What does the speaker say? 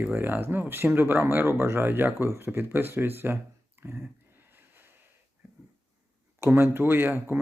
Варіант. Ну, всім добра, миру бажаю. Дякую, хто підписується, коментує.